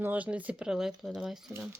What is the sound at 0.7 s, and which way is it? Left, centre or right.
Speech, centre.